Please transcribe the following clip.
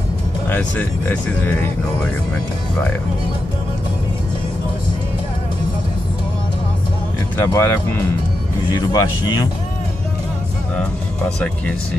Aí vocês verem de novo aí como é que vai, ó. Ele trabalha com um giro baixinho, tá? Passa aqui esse.